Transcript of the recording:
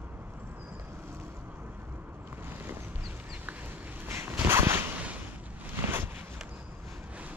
(no speech)